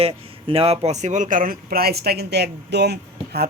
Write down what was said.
নেওয়া পসিবল, কারণ প্রাইসটা কিন্তু একদম হাত।